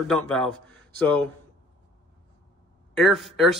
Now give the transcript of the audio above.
Dump valve. So air.